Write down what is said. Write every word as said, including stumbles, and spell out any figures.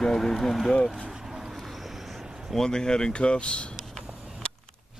Guy they hemmed up. One they had in cuffs.